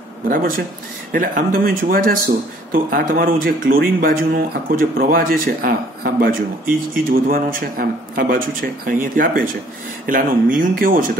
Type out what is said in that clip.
બરાબર છે? એટલે આમ તમે જોવા જશો તો આ તમારો જે ક્લોરીન બાજુનો આખો જે પ્રવાહ જે છે, આ બાજુનો એ જ વધવાનો છે. આમ આ બાજુ છે, આ અહીંયાથી આપે છે, એટલે આનો મ્યુ કેવો છે?